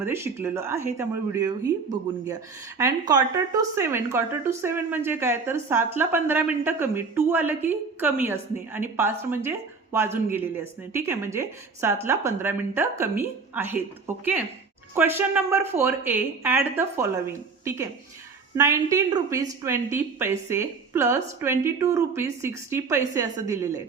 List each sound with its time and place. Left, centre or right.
0.0 s speech: centre
14.9 s speech: centre